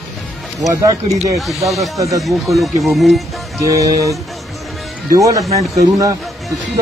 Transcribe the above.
وعده کړې ده چې دا ورځ ته د 2 کلو کې به مو د ډیولپمنټ کارونه.